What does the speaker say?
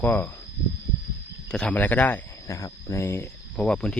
ก็ จะทำอะไรก็ได้นะครับ เพราะว่าพื้นที่